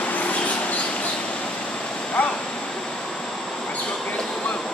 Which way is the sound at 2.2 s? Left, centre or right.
Left.